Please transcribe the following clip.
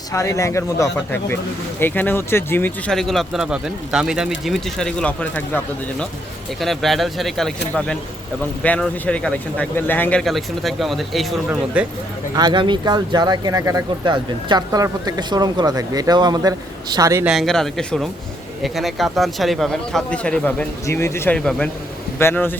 শাড়ি লেহেঙ্গার মধ্যে অফার থাকবে। এখানে হচ্ছে জিমিচু শাড়িগুলো আপনারা পাবেন, দামি দামি জিমিচু শাড়িগুলো অফারে থাকবে আপনাদের জন্য। এখানে ব্রাইডাল শাড়ি কালেকশন পাবেন এবং বেনারসি শাড়ি কালেকশন থাকবে, লেহেঙ্গার কালেকশনও থাকবে আমাদের এই শোরুমটার মধ্যে। আগামীকাল যারা কেনাকাটা করতে আসবেন, চারতলার প্রত্যেকটা শোরুম খোলা থাকবে। এটাও আমাদের শাড়ি লেহেঙ্গার আরেকটা শোরুম। এখানে কাতান শাড়ি পাবেন, খাদ্য শাড়ি পাবেন, জিমিচু শাড়ি পাবেন, বেনারসি।